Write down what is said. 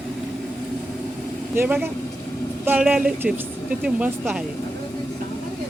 हे बघा, तळलेले चिप्स किती मस्त आहे.